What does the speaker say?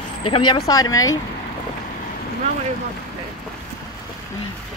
You come the other side of me.